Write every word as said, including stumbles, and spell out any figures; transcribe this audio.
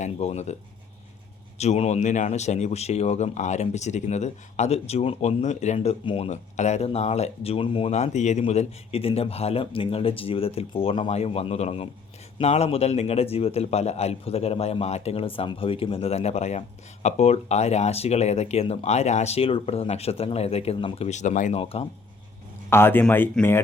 പോകുന്നത്. ജൂൺ ഒന്നിനാണ് ശനിപുഷ്യയോഗം ആരംഭിച്ചിരിക്കുന്നത്. അത് ജൂൺ ഒന്ന്, രണ്ട്, മൂന്ന്, അതായത് നാളെ ജൂൺ മൂന്നാം തീയതി മുതൽ ഇതിന്റെ ഫലം നിങ്ങളുടെ ജീവിതത്തിൽ പൂർണ്ണമായും വന്നു തുടങ്ങും. നാളെ മുതൽ നിങ്ങളുടെ ജീവിതത്തിൽ പല അത്ഭുതകരമായ മാറ്റങ്ങളും സംഭവിക്കുമെന്ന് തന്നെ പറയാം. അപ്പോൾ ആ രാശികൾ ഏതൊക്കെയെന്നും ആ രാശിയിൽ ഉൾപ്പെടുന്ന നക്ഷത്രങ്ങൾ ഏതൊക്കെയെന്നും നമുക്ക് വിശദമായി നോക്കാം. ആദ്യമായി മേട.